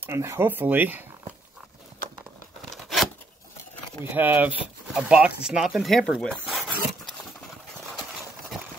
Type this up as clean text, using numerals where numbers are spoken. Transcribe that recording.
And hopefully we have a box that's not been tampered with.